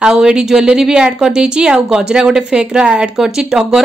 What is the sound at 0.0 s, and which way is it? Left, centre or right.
A woman's voice, centre.